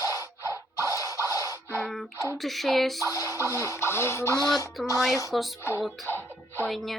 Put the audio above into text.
Тут еще есть not my hotspot. Ой, не.